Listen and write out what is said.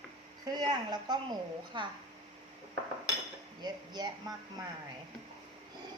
เครื่องแล้วก็หมูค่ะ เยอะแยะมากมาย